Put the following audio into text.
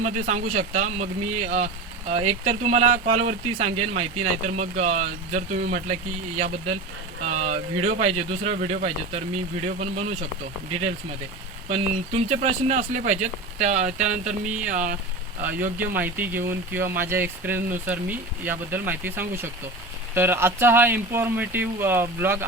मध्ये सांगू शकता. मग मी एकतर तुम्हाला कॉलवरती सांगेन माहिती, नाही तर मग जर तुम्ही म्हटलं की याबद्दल व्हिडिओ पाहिजे, दुसरा व्हिडिओ पाहिजे, तर मी व्हिडिओ पण बनवू शकतो डिटेल्समध्ये. पण तुमचे प्रश्न असले पाहिजेत, त्यानंतर मी योग्य माहिती घेऊन किंवा माझ्या एक्सपिरियन्सनुसार मी याबद्दल माहिती सांगू शकतो. तर आजचा हा इन्फॉर्मेटिव्ह ब्लॉग.